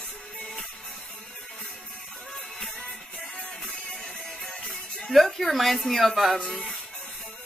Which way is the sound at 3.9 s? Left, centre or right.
Centre.